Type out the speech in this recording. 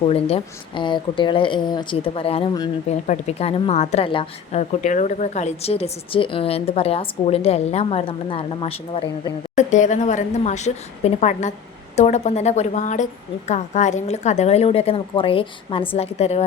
സ്കൂളിന്റെ കുട്ടികളെ ചീത്ത പറയാനും പിന്നെ പഠിപ്പിക്കാനും മാത്രമല്ല, കുട്ടികളോട് കൂടെ കളിച്ച് രസിച്ച് എന്താ പറയുക, സ്കൂളിന്റെ എല്ലാമായിരുന്നു നമ്മുടെ നാരായണ മാഷെന്ന് പറയുന്നത്. പ്രത്യേകത എന്ന് പറയുന്നത് മാഷ് പിന്നെ പഠനത്തോടൊപ്പം തന്നെ ഒരുപാട് കാര്യങ്ങൾ കഥകളിലൂടെയൊക്കെ നമുക്ക് കുറേ മനസ്സിലാക്കി തരുമായിരുന്നു.